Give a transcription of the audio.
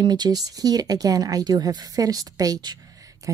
Images. Here again I do have first page.